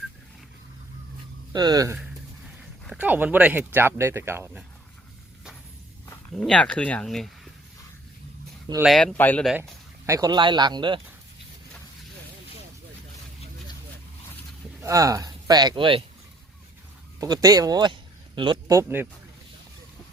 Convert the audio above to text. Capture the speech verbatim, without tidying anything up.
เออแต่เก่ามันบ่ได้ให้จับได้แต่เก่านะมันยากคืออย่างนี้มันแล่นไปแล้วเด้ให้คนไล่หลังเด้ออ่า แปลกเว้ย ปกติโอ้ยรถปุ๊บนี่